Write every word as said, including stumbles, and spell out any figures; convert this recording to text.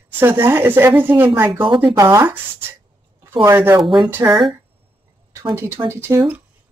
So that is everything in my Goldie Boxed for the winter twenty twenty-two.